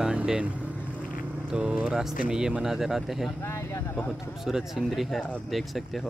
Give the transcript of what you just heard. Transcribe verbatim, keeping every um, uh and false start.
Dam. तो रास्ते में ये मनाज़िर आते हैं, बहुत खूबसूरत सीनरी है, आप देख सकते हो।